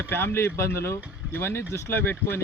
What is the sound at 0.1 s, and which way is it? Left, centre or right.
Speech, left.